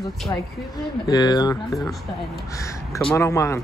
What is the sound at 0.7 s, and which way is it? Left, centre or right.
Speech, centre.